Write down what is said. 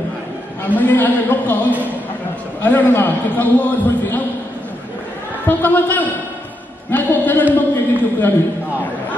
A mai e ave loka oi. Ai o lena, te taua oe le faifeau. Fautagaga tau. Na e toatele le mau ke ke ke ane.